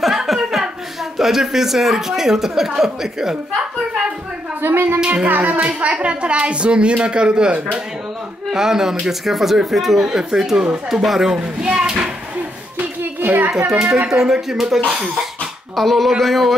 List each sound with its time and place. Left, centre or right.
0.0 s chuckle: centre
1.1 s speech: centre
4.6 s speech: right
5.0 s music: right
5.3 s speech: right
7.5 s music: right
8.5 s speech: centre
11.3 s speech: right
11.8 s a sound: centre
13.0 s a sound: right
13.9 s speech: centre
15.7 s speech: centre